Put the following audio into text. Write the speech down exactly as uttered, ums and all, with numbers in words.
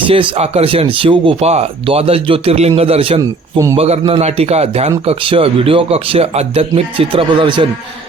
विशेष आकर्षण शिवगुफा, द्वादश ज्योतिर्लिंग दर्शन, कुंभकर्ण नाटिका, ध्यान कक्ष, व्हिडिओ कक्ष, आध्यात्मिक चित्र प्रदर्शन.